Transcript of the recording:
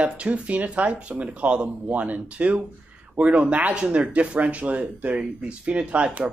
Have two phenotypes. I'm going to call them 1 and 2. We're going to imagine they're differentially, these phenotypes are